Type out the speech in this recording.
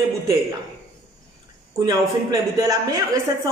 Boutèy la. Kounye a ou fin plen boutèy la, men resèt sa.